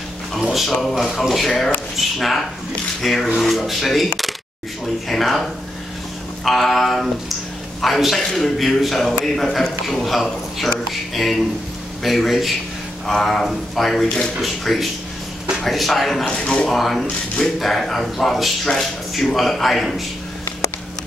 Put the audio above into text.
I'm also a co-chair of SNAP here in New York City. Recently came out. I was sexually abused at a Lady Perpetual Help Church in Bay Ridge by a Redemptorist priest. I decided not to go on with that. I would rather stress a few other items.